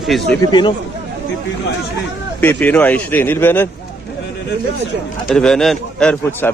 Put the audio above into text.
Xizzu. Pipino? Pipino 20. Pipino 20. Lbanan? Lbanan 1900.